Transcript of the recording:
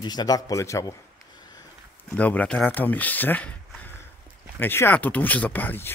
Gdzieś na dach poleciało. Dobra, teraz to jeszcze. Ej, światło tu muszę zapalić.